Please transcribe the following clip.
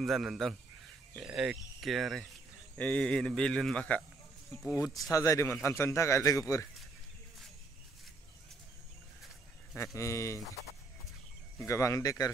जानानै दं एखेबारे। ओइ बेलुन माखा बहुद साजायदोंमोन फांसननि थाखाय लोगोफोर। गोबां।